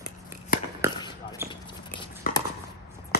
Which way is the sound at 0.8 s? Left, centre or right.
Centre.